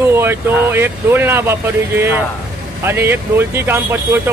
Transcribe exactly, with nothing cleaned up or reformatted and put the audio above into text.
હોય તો એક ડોલ ના વાપરવી જોઈએ અને એક ડોલથી કામ પતતું હોય તો.